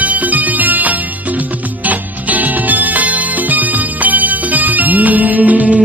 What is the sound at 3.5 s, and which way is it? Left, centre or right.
Music, right.